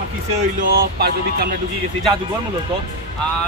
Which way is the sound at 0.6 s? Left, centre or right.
Right.